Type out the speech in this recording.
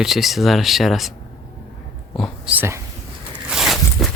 Включився зараз ще раз. О, все.